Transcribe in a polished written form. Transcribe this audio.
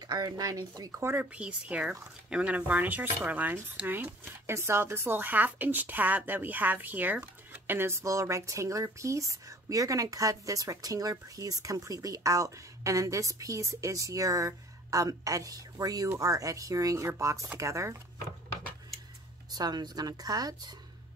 Our 9 3/4 piece here, and we're going to varnish our score lines, all right? And so this little 1/2 inch tab that we have here and this little rectangular piece, we are going to cut this rectangular piece completely out, and then this piece is your where you are adhering your box together. So I'm just going to cut.